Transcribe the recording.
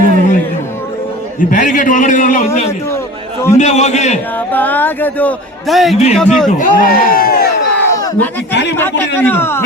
ಈ ಬ್ಯಾರಿಕೇಡ್ ಒಳಗಡೆ ಇರೋಲ್ಲ, ಹಿಂದೆ ಹೋಗಿ. ಹಿಂದೆ ಹೋಗಿ. ಇದು ಎಕ್ಸಿಟ್. ಖಾಲಿ ಮಾಡ್ಕೊಡಿ ನನಗೆ.